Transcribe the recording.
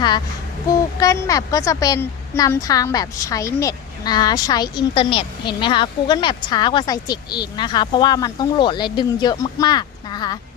Google Map ก็จะเป็นนำทางแบบใช้เน็ตนะคะใช้อินเทอร์เน็ตเห็นไหมคะ Google Map ช้ากว่า Sygic อีกนะคะ เพราะว่ามันต้องโหลดและดึงเยอะมากๆนะคะ